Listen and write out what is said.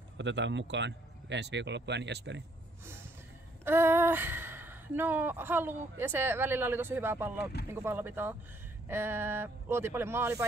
Otetaan mukaan ensi viikonloppujen Jesperiin? No halu ja se välillä oli tosi hyvää niin pallopitoa. Luotiin paljon.